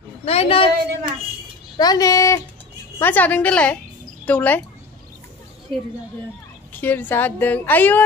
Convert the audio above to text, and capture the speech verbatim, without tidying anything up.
नै नै रानि मा जादों देलाय दौलाय? खिर जादों। खिर जादों। आयु।